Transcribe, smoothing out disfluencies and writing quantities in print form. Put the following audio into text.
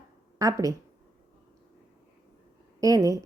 આપણે એને.